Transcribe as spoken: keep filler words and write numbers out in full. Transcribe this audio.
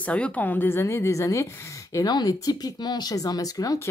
Sérieux pendant des années et des années. Et là, on est typiquement chez un masculin qui